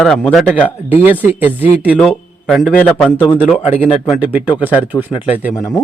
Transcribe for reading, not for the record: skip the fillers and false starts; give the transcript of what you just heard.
మొదటగా డిఎస్సి ఎస్జిటిలో 2019లో అడిగినటువంటి బిట్ ఒకసారి చూసినట్లయితే మనము.